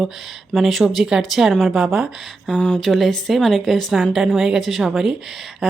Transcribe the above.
মানে সবজি কাটছে, আর আমার বাবা চলে এসছে, মানে স্নান টান হয়ে গেছে সবারই।